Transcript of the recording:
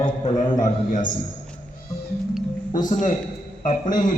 پلن لگ گیا سی۔ اس نے اپنے ہی۔